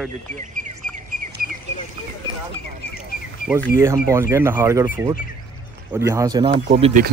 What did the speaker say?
बस ये हम पहुंच गए नाहरगढ़ फोर्ट, और यहाँ से ना आपको अभी दिख